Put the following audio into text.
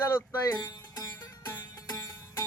తెలుస్తాయి.